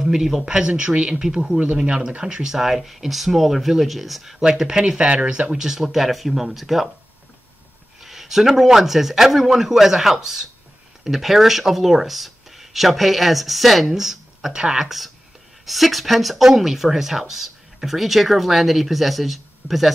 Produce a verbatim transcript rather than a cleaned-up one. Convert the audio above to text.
Medieval peasantry and people who were living out in the countryside in smaller villages, like the pennyfatters that we just looked at a few moments ago. So number one says, everyone who has a house in the parish of Lorris shall pay as sens, a tax, sixpence only for his house, and for each acre of land that he possesses, possesses.